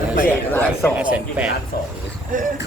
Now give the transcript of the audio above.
1,200,000 580,000.